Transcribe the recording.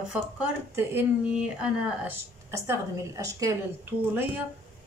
فكرت اني أنا استخدم الاشكال الطولية.